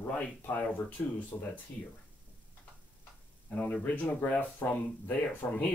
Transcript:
Right pi over 2, so that's here. And on the original graph from here,